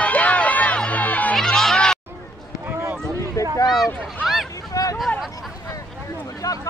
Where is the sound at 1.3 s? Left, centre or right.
Centre.